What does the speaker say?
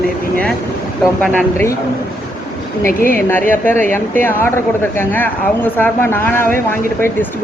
பண்ணியிருக்கீங்க, ரொம்ப நன்றி. இன்றைக்கி நிறையா பேர் என்கிட்டயே ஆர்டர் கொடுத்துருக்காங்க. அவங்க சார்பாக நானாகவே வாங்கிட்டு போய் டிஸ்ட்ரிபியூட்.